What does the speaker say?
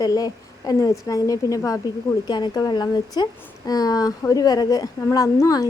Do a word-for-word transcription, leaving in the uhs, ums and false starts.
അല്ലേ എന്ന് വെച്ചിട്ട് അങ്ങനെ പിന്നെ പാപ്പിക്ക് കുളിക്കാനൊക്കെ വെള്ളം വെച്ച് ഒരു വിറക് നമ്മൾ അന്ന് വാങ്ങി.